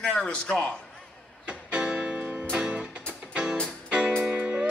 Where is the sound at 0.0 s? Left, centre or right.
Left.